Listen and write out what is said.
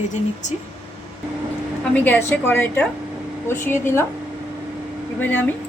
ভেজে নিচ্ছি। আমি গ্যাসে কড়াইটা বসিয়ে দিলাম। এবারে আমি